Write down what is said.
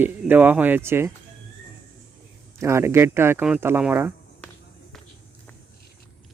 দেওয়া হয়েছে। আর গেটটা এখনো তালা মারা।